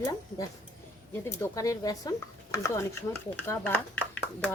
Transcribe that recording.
ব্যাস, যেহেতু দোকানের বেসন কিন্তু অনেক সময় পোকা বা।